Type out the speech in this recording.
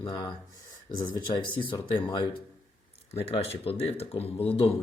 Зазвичай всі сорти мають найкращі плоди в такому молодому.